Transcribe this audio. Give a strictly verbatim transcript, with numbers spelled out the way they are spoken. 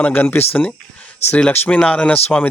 మనకు కనిపిస్తుంది. శ్రీ లక్ష్మీనారాయణ స్వామి.